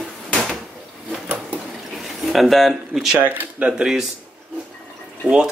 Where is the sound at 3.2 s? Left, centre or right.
Right.